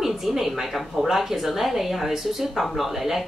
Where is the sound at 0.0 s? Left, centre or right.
Centre.